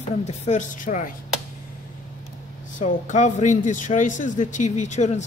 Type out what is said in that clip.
From the first try. So covering these traces, the TV turns.